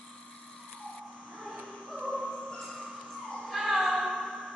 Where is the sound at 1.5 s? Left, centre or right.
Right.